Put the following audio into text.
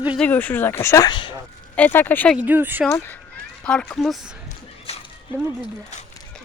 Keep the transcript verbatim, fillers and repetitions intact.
Bir de görüşürüz arkadaşlar. Evet arkadaşlar, gidiyoruz şu an. Parkımız. Değil mi dedi?